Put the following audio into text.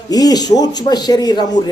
ఈ సూక్ష్మ శరీరము.